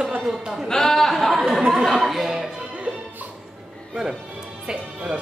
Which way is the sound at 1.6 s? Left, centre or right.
Centre.